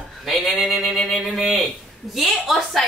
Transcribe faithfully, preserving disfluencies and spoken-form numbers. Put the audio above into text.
नहीं नहीं नहीं नहीं नहीं नहीं नहीं नहीं। ये और।